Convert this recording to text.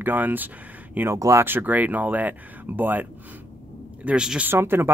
guns. You know, Glocks are great and all that, but there's just something about